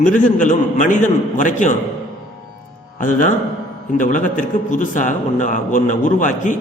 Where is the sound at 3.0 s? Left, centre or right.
Left.